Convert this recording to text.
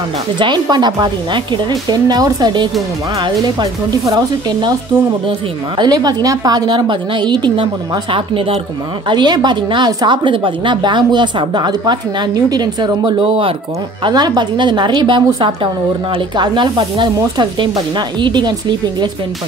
இந்த ஜெயண்ட் பாண்டா பார்த்தீங்கன்னா கிட்டத்தட்ட 10 ஹவர்ஸ் அ டே தூங்குமா. அதுலேயே 24 ஹவர்ஸ் 10 ஹவர்ஸ் தூங்க மட்டும் தான் செய்யுமா. அதுலேயே பார்த்தீங்கன்னா பாதி நேரம் பார்த்தீங்கன்னா ஈட்டிங் தான் பண்ணுமா, சாப்பிட்டுனே தான் இருக்குமா. அது ஏன் பார்த்தீங்கன்னா அது சாப்பிட்றது பார்த்தீங்கன்னா பேம்பு தான் சாப்பிடும். அது பார்த்தீங்கன்னா நியூட்ரியன்ஸ் ரொம்ப லோவாக இருக்கும். அதனால பார்த்தீங்கன்னா அது நிறைய பேம்பு சாப்பிட்டாகணும் ஒரு நாளைக்கு. அதனால பார்த்தீங்கன்னா அது most of the time பார்த்தீங்கன்னா ஈட்டிங் அண்ட் ஸ்லீப்பிங்லேயே ஸ்பெண்ட்.